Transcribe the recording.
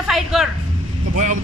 Fight गर।